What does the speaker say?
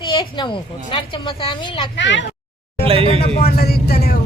చేసినాము నరసింహస్వామి లక్ష్మి. ఫోన్లో తీస్తలేవు.